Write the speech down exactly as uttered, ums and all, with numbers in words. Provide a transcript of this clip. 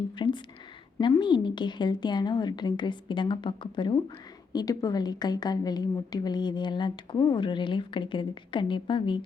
Friends, நம்ம இன்றைக்கி ஹெல்த்தியான ஒரு ட்ரிங்க் ரெசிபி தாங்க பார்க்க போகிறோம். இடுப்பு வலி, கை கால் வலி, முட்டி வலி, இது எல்லாத்துக்கும் ஒரு ரிலீஃப் கிடைக்கிறதுக்கு கண்டிப்பாக வீக்.